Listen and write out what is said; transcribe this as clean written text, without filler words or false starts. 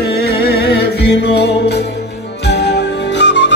Δίνω.